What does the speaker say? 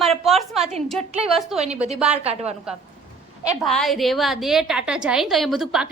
મારે પર્સમાંથી જેટલી વસ્તુ હોય એની બધી બહાર કાઢવાનું કામ. એ ભાઈ, રેવા દે, ટાટા જાય તો અહીંયા બધું પાકીટ.